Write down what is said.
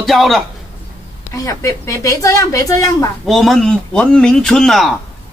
教的。哎呀，别这样，别这样吧。我们文明村呐。